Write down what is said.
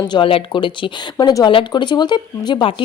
জল অ্যাড করেছি, মানে জল অ্যাড করেছি বলতে যে বাটি।